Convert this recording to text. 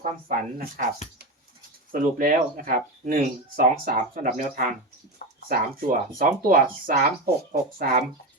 ความฝันนะครับ สรุปแล้วนะครับ1 2 3สำหรับแนวทาง 3 ตัว 2 ตัว 3663